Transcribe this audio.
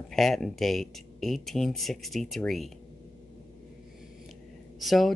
Patent date 1863. So